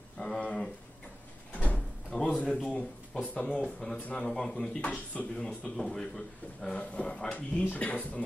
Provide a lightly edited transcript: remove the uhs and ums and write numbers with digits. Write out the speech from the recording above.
Розгляду постанов Національного банку не тільки 692, а і інших постанов.